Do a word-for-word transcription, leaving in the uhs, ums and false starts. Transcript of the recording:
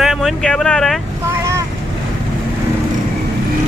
मोइन क्या बना रहा है?